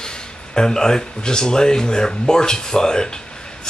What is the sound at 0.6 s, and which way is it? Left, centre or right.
Speech, centre.